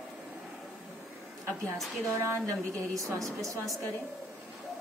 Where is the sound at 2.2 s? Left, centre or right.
Right.